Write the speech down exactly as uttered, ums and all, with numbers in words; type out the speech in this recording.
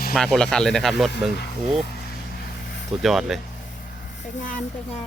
มาคนละคันเลยนะครับ รถเบิงโอ้ สุดยอดเลย ไปงานไปงาน